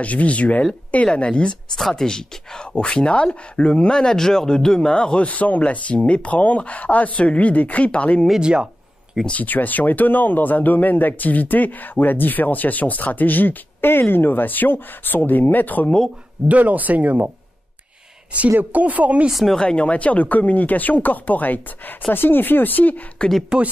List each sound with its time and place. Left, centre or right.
0.0 s speech: left
1.0 s speech: left
1.8 s speech: centre
2.0 s speech: centre
5.2 s speech: left
8.4 s speech: centre
9.3 s speech: left
16.4 s speech: right
18.4 s speech: right
19.5 s speech: centre
19.8 s speech: left
22.1 s speech: left
23.5 s speech: centre